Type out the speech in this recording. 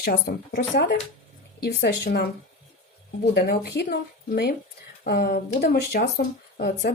Часом просяде, і все, що нам буде необхідно, ми будемо з часом це.